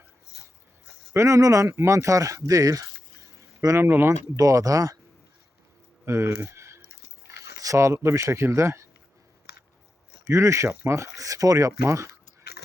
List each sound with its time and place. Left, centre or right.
1.1 s speech: right
3.8 s speech: right
4.4 s speech: right
6.1 s a sound: right
7.6 s speech: right
10.2 s speech: right